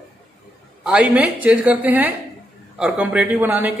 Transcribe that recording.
आई में चेंज करते हैं और कंपैरेटिव बनाने के।